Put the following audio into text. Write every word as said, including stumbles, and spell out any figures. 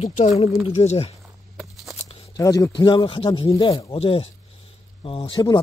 구독자 형님분들 중에 이제 제가 지금 분양을 한참 중인데 어제 어, 세 분.